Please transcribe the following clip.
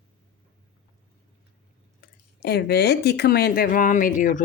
Evet, yıkamaya devam ediyoruz.